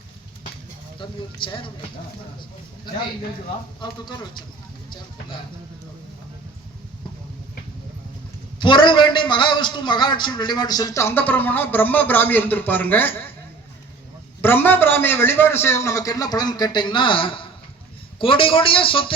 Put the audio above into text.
தம்பி ஒரு சேர் பொருள் வேண்டி மகாவிஷ்ணு மகாலட்சுமி வழிபாடு சொல்லிட்டு அந்த பிரம்மனா பிரம்ம பிராமி இருந்திருப்பாருங்க. பிரம்ம பிராமியை வழிபாடு செய்யறது நமக்கு என்ன பலன் கேட்டீங்கன்னா, கோடி கோடியே சொத்து.